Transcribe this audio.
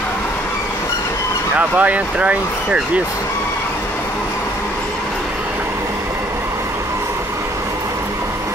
Já vai entrar em serviço.